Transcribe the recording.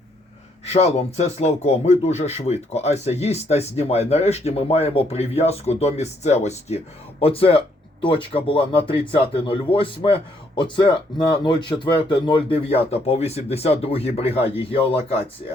Шалом, це Славко, ми дуже швидко. Ася їсть та знімай. Нарешті ми маємо прив'язку до місцевості. Оце точка була на 30.08, оце на 04.09 по 82-й бригаді геолокація.